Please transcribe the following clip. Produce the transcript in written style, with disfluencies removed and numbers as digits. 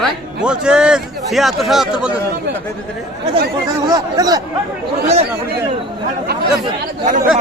বলছে 76 77 বলতেছে।